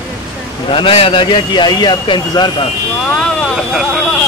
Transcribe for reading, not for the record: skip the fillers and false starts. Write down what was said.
गाना याद आ गया कि आइए आपका इंतजार था।